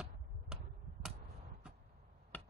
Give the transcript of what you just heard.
(no speech)